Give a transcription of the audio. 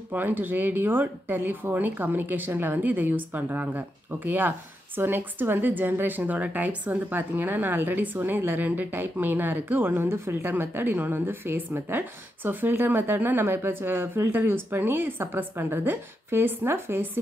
Point radio telephonic கம்யூனிகேஷனில் வந்து இதை use பண்ணுறாங்க. ஓகேயா? ஸோ நெக்ஸ்ட் வந்து ஜென்ரேஷன். இதோட டைப்ஸ் வந்து பார்த்தீங்கன்னா நான் ஆல்ரெடி சொன்னேன், இதில் ரெண்டு டைப் மெயினாக இருக்குது. ஒன்று வந்து ஃபில்டர் மெத்தட், இன்னொன்று வந்து face method. So filter மெத்தட்னா நம்ம இப்போ ஃபில்டர் யூஸ் பண்ணி சப்ரஸ் பண்ணுறது, ஃபேஸ்னால் ஃபேஸ்.